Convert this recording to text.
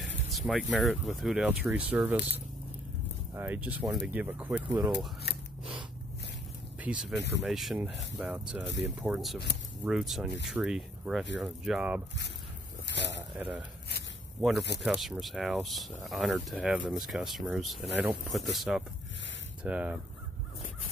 It's Mike Merritt with Hudell Tree Service. I just wanted to give a quick little piece of information about the importance of roots on your tree. We're out here on a job at a wonderful customer's house. Honored to have them as customers, and I don't put this up to